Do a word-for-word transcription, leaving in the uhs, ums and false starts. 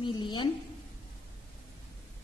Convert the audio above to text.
Million.